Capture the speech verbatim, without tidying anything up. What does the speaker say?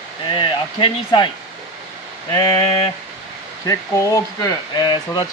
えー、明けにさい、えー、結構大きく、えー、育ち。